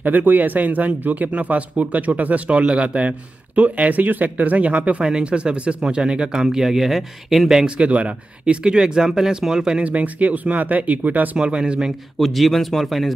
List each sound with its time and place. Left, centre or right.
0.0 s speech: right; by 7.6 s centre
7.6 s speech: right
9.8 s speech: right
11.3 s speech: centre
12.2 s speech: centre